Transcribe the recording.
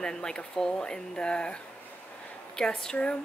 And then like a full in the guest room.